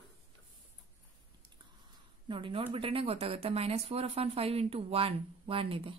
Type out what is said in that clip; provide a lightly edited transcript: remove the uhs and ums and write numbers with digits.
ನೋಡಿ, ನೋಡ್ಬಿಟ್ರೆ ಗೊತ್ತಾಗುತ್ತೆ. -4 upon 5 into 1 1 ಇದೆ.